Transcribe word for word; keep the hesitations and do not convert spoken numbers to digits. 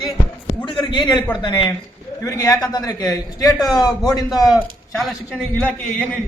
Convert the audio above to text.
ಹುಡುಗರಿಗೆ ಏನ್ ಹೇಳ್ಕೊಡ್ತಾನೆ ಇವರಿಗೆ? ಯಾಕಂತಂದ್ರೆ ಸ್ಟೇಟ್ ಬೋರ್ಡ್ ಇಂದ ಶಾಲಾ ಶಿಕ್ಷಣ ಇಲಾಖೆ ಏನು.